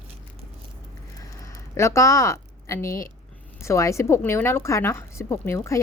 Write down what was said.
แล้วก็อันนี้ สวย 16 นิ้วนะลูกค้าเนาะ16 นิ้วข